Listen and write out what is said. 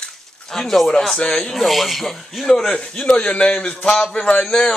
You know what I'm saying. You know what's going. You know that. You know your name is popping right now.